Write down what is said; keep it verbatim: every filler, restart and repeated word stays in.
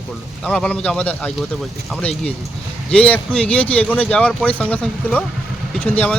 করলো। আমরা ভাবলাম যে আমাদের এগোতে বলছি, আমরা এগিয়েছি। যেই একটু এগিয়েছি, এগোনে যাওয়ার পরে সঙ্গে সঙ্গে কী হলো, পিছন দিয়ে আমাদের।